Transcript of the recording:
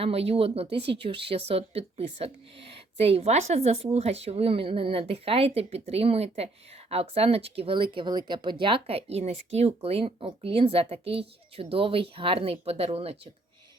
Мою 1600 підписок. Це і ваша заслуга, що ви мене надихаєте, підтримуєте. А Оксаночці велике-велика подяка і низький уклін за такий чудовий, гарний подаруночок.